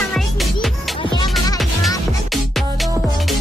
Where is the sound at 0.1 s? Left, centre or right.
Centre.